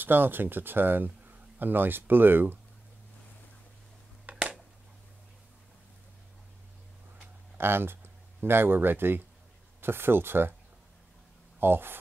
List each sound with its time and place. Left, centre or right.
0.0 s speech: right
4.3 s a sound: right
7.5 s speech: right
11.6 s speech: right